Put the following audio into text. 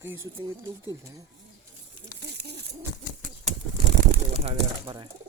Kaya yung itlog tol, ha? Yung masani na pare.